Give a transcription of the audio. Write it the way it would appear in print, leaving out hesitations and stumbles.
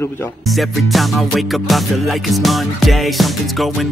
रुक जाओ। Every time I wake up I feel like it's Monday. Something's going